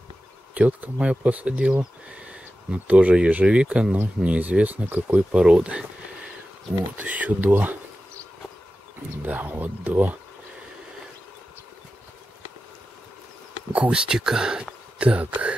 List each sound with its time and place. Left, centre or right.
0.6 s speech: right
5.3 s speech: centre
7.0 s speech: right
9.2 s speech: right
13.7 s speech: centre
15.0 s speech: right